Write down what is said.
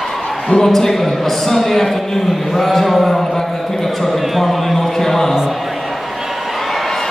We're going to take a Sunday afternoon and ride y'all around the back of that pickup truck in Parmalee, North Carolina.